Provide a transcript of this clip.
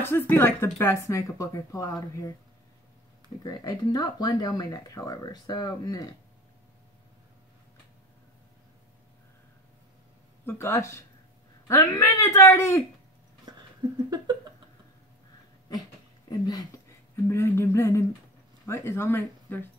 Watch this be like the best makeup look I pull out of here. Be great. I did not blend down my neck, however, so meh. Oh gosh. A minute already! And blend, and blend, and blend, and what is on my, there's.